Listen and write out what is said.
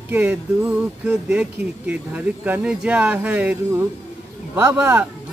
के दुख देखी के धड़कन जा है रुक। बाबा।